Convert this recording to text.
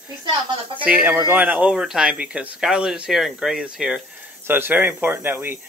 Peace out, motherfucker. See, and we're going to overtime because Scarlett is here and Gray is here. So it's very important that we